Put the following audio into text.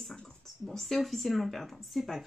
50. Bon, c'est officiellement perdant, c'est pas grave.